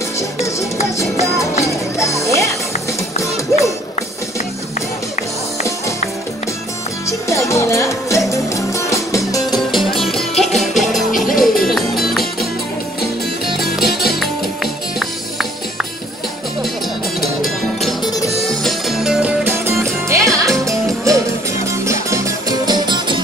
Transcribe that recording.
Cinta, cinta, cinta gila. Yeah. Cinta gila. Hey, hey, hey. Yeah.